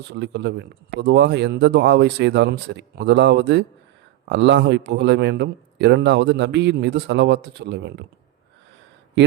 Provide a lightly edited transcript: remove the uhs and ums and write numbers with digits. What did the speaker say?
சொல்லிக்கொள்ள வேண்டும். பொதுவாக எந்த துஆவை செய்தாலும் சரி, முதலாவது அல்லாஹ்வை புகழ வேண்டும், இரண்டாவது நபியின் மீது ஸலவாத்து சொல்ல வேண்டும்.